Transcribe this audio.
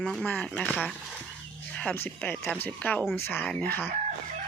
มากๆนะคะ 38 39 องศานะคะ